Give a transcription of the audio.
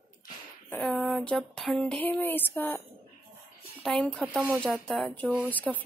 जब ठंडे में इसका टाइम ख़त्म हो जाता है, जो इसका।